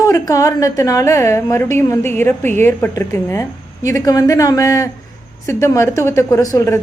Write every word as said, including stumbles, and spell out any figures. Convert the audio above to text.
ஒரு காரணத்தினால மறுபடியும் வந்து இறப்பு ஏற்பட்டிருக்குங்க. இதுக்கு வந்து நாம் சித்த மருத்துவத்தை குறை சொல்கிறது.